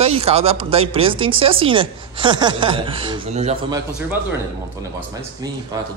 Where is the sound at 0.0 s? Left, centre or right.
Centre.